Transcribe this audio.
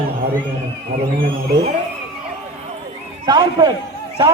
அருமையான அருமையான மாடு. சாம்பல்.